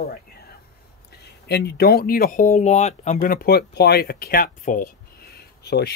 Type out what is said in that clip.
All right. And you don't need a whole lot. I'm going to put probably a capful. So I